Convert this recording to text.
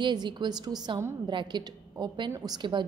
Is equals to sum bracket open, उसके बाद।